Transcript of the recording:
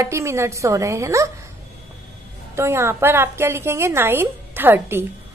30 minutes हो रहे हैं ना, तो यहाँ पर आप क्या लिखेंगे? 9:30।